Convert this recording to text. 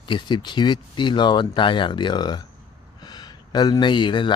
70 ชีวิตตี้รอวันตายอย่างเดียวเหรอ แล้วในอีกหล